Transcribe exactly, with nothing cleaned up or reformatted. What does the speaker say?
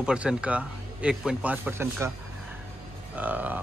Percent का, एक point पाँच परसेंट का।